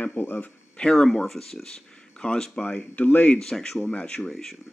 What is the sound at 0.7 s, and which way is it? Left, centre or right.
Speech, centre.